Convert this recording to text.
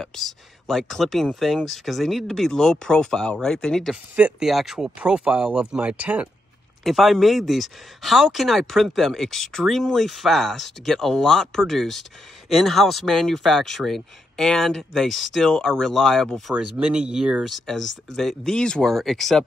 Like clipping things, because they need to be low profile, right? They need to fit the actual profile of my tent. If I made these, how can I print them extremely fast, get a lot produced, in-house manufacturing, and they still are reliable for as many years as these were, except